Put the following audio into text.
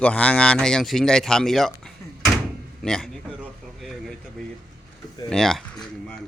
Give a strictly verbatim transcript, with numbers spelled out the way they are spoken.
ก็หางานให้ยังสิงได้ทำอีกแล้ว เนี่ย อันนี้ก็รถตรงเองไอ้ตะบี เนี่ย เรื่องมัน.